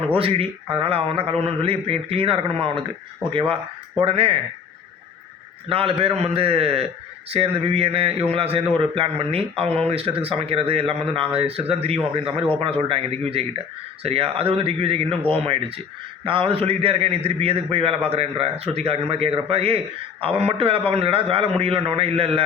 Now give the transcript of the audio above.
OCD, அதனால் அவன் தான் கழுவணும்னு சொல்லி க்ளீனாக இருக்கணுமா அவனுக்கு, ஓகேவா? உடனே 4 பேரும் வந்து சேர்ந்து விவியனு இவங்களாம் சேர்ந்து ஒரு பிளான் பண்ணி அவங்கவுங்க இஷ்டத்துக்கு சமைக்கிறது எல்லாம் வந்து நாங்கள் இஷ்டத்துக்கு தான் தெரியும் அப்படின்ற மாதிரி ஓப்பனாக சொல்லிட்டாங்க திக்விஜய் கிட்ட, சரியா? அது வந்து திக்விஜய்க்கு இன்னும் கோவம் ஆயிடுச்சு. நான் வந்து சொல்லிக்கிட்டே இருக்கேன், நீ திருப்பி எதுக்கு போய் வேலை பார்க்குறேன்ற ஸ்ருதிகா இந்த மாதிரி கேட்குறப்ப, ஏய் அவன் மட்டும் வேலை பார்க்கணும் இல்லைடா, வேலை முடியலன்னொன்னே இல்லை இல்லை.